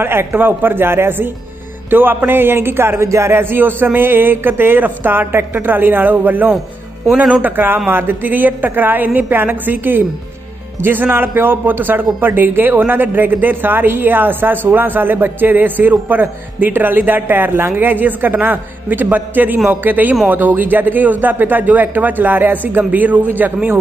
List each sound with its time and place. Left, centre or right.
0.0 s a man's voice: right
3.1 s speech: right
3.3 s a man's voice: right